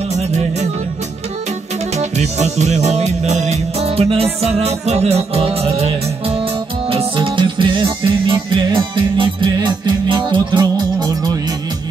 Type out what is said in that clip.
Prin pădure hoinărim până în seara fără pare. Că suntem prietenii, prietenii, prietenii Codrului.